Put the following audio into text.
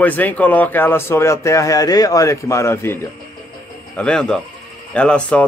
Depois vem e coloca ela sobre a terra e areia, olha que maravilha. Tá vendo? Ela só.